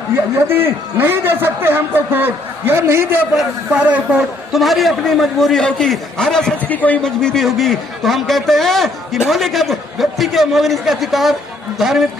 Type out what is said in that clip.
यदि नहीं दे सकते हमको कोर्ट या नहीं दे पा रहे कोर्ट, तुम्हारी अपनी मजबूरी होगी, आरएसएस की कोई मजबूरी होगी। तो हम कहते हैं कि मौलिक व्यक्ति के मौलिक अधिकार धार्मिक।